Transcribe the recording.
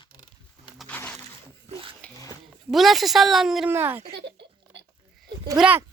Bu nasıl sallandırmak? Bırak.